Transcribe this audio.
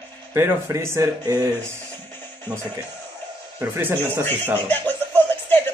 Pero Freezer es no sé qué. Pero Freezer no está asustado.